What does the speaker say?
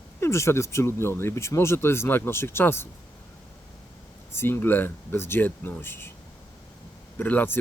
Wiem, że świat jest przeludniony i być może to jest znak naszych czasów. Single, bezdzietność, relacje.